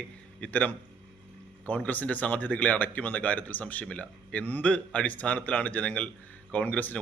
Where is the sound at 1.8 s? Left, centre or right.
Left.